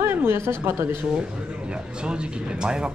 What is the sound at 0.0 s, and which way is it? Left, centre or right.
Speech, right.